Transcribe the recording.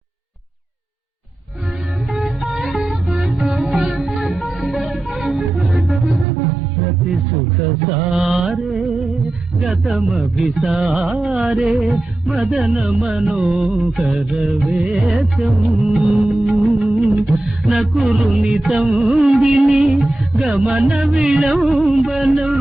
ప్రతి సుఖసారే గతమభిసారే మదన మనోహర వేషం నకురు నితంబిని గమన విళంబనం.